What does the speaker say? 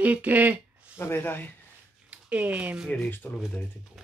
Che? Vabbè, dai. Il resto lo vedrete poi.